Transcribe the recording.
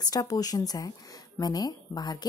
Extra portions हैं मैंने बाहर के।